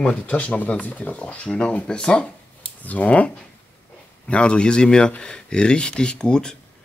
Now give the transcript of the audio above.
Mal die Taschen, aber dann seht ihr das auch schöner und besser. So. Ja, also hier sehen wir richtig gut.